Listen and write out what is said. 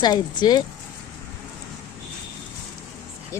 ஆயிடுச்சு.